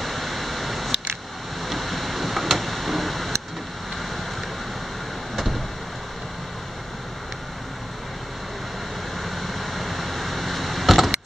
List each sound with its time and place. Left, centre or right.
0.0 s a sound: centre
5.3 s vehicle: centre
9.2 s vehicle: centre